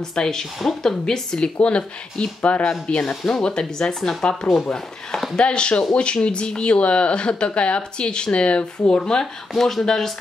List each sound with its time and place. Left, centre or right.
0.1 s speech: centre; by 2.7 s left
3.0 s speech: left
9.2 s speech: centre